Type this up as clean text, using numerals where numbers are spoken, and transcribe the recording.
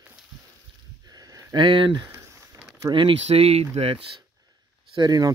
And for any seed that's sitting on